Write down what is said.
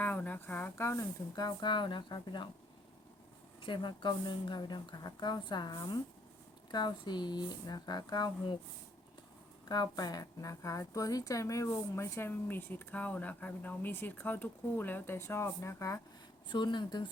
นะคะ 91 ถึง 99 นะคะพี่น้อง เจมา91ค่ะพี่น้องค่ะ93 94 นะคะ 96 98 นะคะ ตัวที่ใจไม่วงไม่ใช่ไม่มีสิทธิ์เข้านะคะพี่น้องมีสิทธิ์เข้าทุกคู่แล้วแต่ชอบนะคะ 01 ถึง